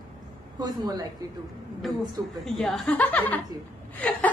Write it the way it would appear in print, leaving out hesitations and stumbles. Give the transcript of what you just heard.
Who's more likely to do stupid? Yeah. Obviously.